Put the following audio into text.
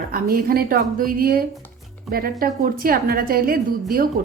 আমি এখানে টক দই দিয়ে ব্যাটারটা করছি, আপনারা চাইলে দুধ দিয়েও করতে।